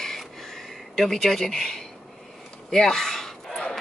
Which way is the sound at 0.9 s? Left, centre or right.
Centre.